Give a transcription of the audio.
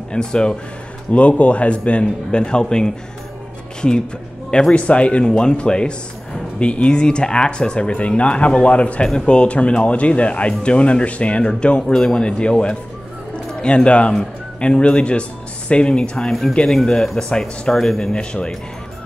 And so Lokal has been helping keep every site in one place, be easy to access everything, not have a lot of technical terminology that I don't understand or don't really want to deal with, and really just saving me time and getting the site started initially.